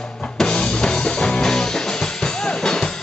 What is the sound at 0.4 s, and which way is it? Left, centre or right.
Music, centre.